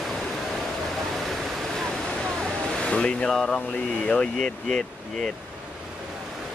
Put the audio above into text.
Li nyelorong li. Oh yet yet yet.